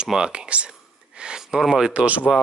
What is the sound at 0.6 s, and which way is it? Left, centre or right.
Whispering, right.